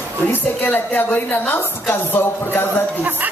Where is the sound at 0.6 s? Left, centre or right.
Left.